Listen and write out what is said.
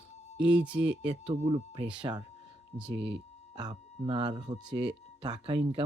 এই যে এতগুলো প্রেশার যে আপনার হচ্ছে টাকা ইনকাম।